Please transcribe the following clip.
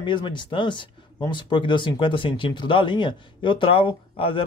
Mesma distância, vamos supor que deu 50 centímetros da linha, eu travo a